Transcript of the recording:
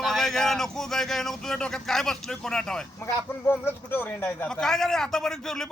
गाय घ्यायला नको, गाय घ्यायला नको. तुझ्या डोक्यात काय बसलोय कोणा ठावाय? मग आपण बोंबलच कुठं हिंडायचं आता? मग काय करायचं? आतापर्यंत फिरले.